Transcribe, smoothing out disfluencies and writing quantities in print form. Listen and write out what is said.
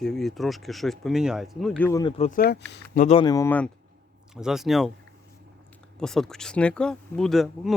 І трошки щось поміняється. Ну, діло не про це. На даний момент засняв посадку чесника буде. Ну,